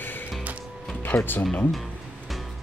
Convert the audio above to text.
Parts unknown.